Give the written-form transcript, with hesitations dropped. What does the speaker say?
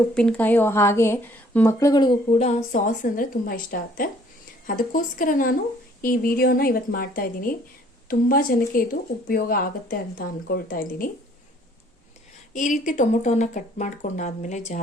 ಉಪ್ಪಿನಕಾಯೋ ಹಾಗೆ ಮಕ್ಳುಗಳಿಗೂ ಕೂಡ ಸಾಸ್ ಅಂದರೆ ತುಂಬ ಇಷ್ಟ ಆಗುತ್ತೆ. ಅದಕ್ಕೋಸ್ಕರ ನಾನು ಈ ವಿಡಿಯೋನ ಇವತ್ತು ಮಾಡ್ತಾ ಇದ್ದೀನಿ. ತುಂಬ ಜನಕ್ಕೆ ಇದು ಉಪಯೋಗ ಆಗುತ್ತೆ ಅಂತ ಅಂದ್ಕೊಳ್ತಾ ಇದ್ದೀನಿ. ಈ ರೀತಿ ಟೊಮೊಟೊನ ಕಟ್ ಮಾಡ್ಕೊಂಡಾದ್ಮೇಲೆ.